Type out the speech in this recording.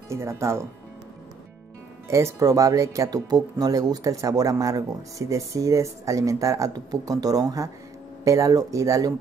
Hidratado. Es probable que a tu pug no le guste el sabor amargo. Si decides alimentar a tu pug con toronja, pélalo y dale un